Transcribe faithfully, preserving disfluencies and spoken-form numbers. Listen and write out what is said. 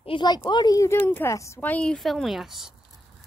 He's like, what are you doing to us? Why are you filming us?